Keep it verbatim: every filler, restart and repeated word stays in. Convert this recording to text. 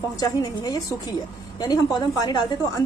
पहुंचा ही नहीं है, ये सूखी है। यानी हम पौधों में पानी डालते तो अंदर।